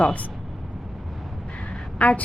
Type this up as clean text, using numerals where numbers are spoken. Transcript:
Sauce. আর।